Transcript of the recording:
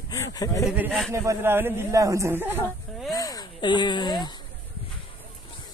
अहिले फेरि एक्ने परेर भने बिल्ला हुन्छ। ए।